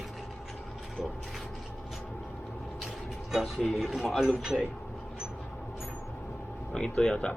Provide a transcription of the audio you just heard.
Ito. Kasi umaalog siya eh. Ang ito yata.